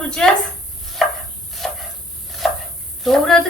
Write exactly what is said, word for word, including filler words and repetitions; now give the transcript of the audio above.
Doğradık.